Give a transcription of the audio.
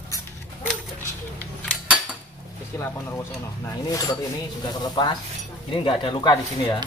Nah, ini seperti ini sudah terlepas. Ini nggak ada luka di sini ya.